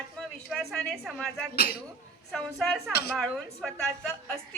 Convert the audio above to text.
आत्मविश्वासाने समाजात फिरू, संसार सांभाळून स्वतःचं अस्तित्व.